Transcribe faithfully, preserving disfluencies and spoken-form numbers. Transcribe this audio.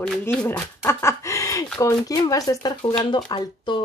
Libra. ¿Con quién vas a estar jugando al